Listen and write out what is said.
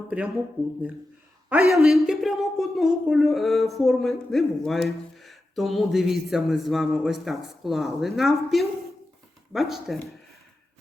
Прямокутник. А ялинки прямокутного форми не бувають. Тому дивіться, ми з вами ось так склали навпіл. Бачите?